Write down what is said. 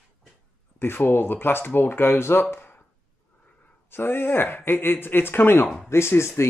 before the plasterboard goes up. So yeah, it's coming on. This is the